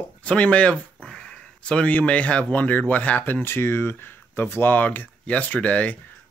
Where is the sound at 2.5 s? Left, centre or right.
Left.